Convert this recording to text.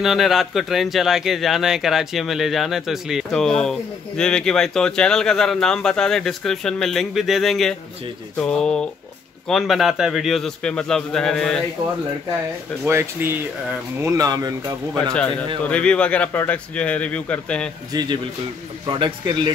इन्होंने रात को ट्रेन चला के जाना है, कराची में ले जाना है, तो इसलिए। तो जी विकी भाई, तो चैनल का ज़रा नाम बता दें, डिस्क्रिप्शन में लिंक भी दे देंगे। जी जी। तो कौन बनाता है वीडियोस उस पर, मतलब ज़ाहिर है एक और लड़का है, वो एक्चुअली मून नाम है उनका, वो बनाते हैं। तो रिव्यू वगैरह प्रोडक्ट्स जो है रिव्यू करते हैं। जी जी बिल्कुल, प्रोडक्ट्स के रिलेटेड।